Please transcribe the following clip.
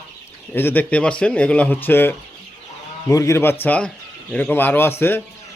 এই যে দেখতে পাচ্ছেন, এগুলো হচ্ছে মুরগির বাচ্চা, এরকম আরও আছে।